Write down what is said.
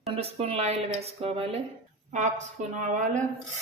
2 స్పూన్ల ఆయిల్ వేసుకోవాలి. Half spoon ఆవాలు.